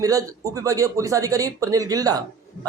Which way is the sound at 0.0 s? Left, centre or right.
Centre.